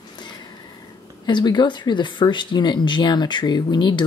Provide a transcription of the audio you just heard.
As we go through the first unit in geometry, we need to